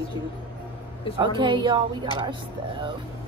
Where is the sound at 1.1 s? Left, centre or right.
Centre.